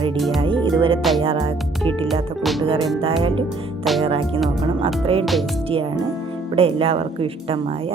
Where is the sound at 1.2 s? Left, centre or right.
Centre.